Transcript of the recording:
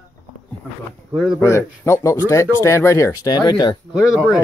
I'm sorry. Clear the bridge. Nope, no, stand right here. Stand right there. Clear the bridge.